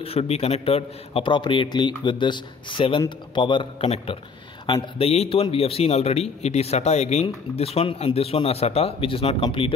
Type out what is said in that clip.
Should be connected appropriately with this seventh power connector. And the eighth one we have seen already, it is SATA again. This one and this one are SATA, which is not completed.